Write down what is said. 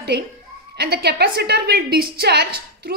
And the capacitor will discharge through.